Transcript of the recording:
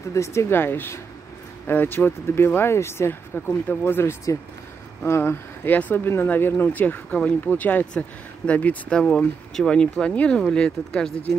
Достигаешь, чего-то добиваешься в каком-то возрасте. И особенно, наверное, у тех, у кого не получается добиться того, чего они планировали, этот каждый день.